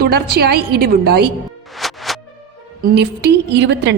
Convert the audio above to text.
തുടർച്ചയായി ഇടിവുണ്ടായി. നിഫ്റ്റി 22.